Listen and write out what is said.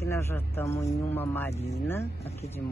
Nós já estamos em uma marina aqui de